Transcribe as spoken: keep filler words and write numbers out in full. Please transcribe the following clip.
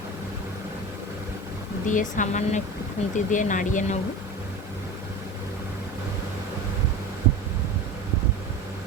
দিয়ে সামান্য একটু খুন্তি দিয়ে নাড়িয়ে নেব।